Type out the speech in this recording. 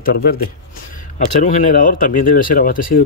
Verde. Al ser un generador también debe ser abastecido.